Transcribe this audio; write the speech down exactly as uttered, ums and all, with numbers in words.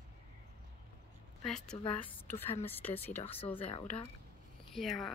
Weißt du was? Du vermisst Lissy doch so sehr, oder? Ja.